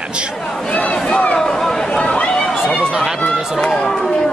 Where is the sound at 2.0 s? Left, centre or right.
Left.